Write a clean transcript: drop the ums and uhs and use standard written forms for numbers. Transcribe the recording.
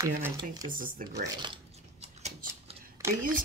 And I think this is the gray. I used